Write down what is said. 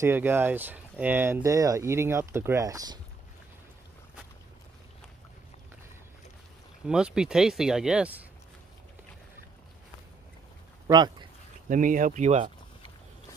Here, guys, and they are eating up the grass. Must be tasty, I guess. Rock, let me help you out.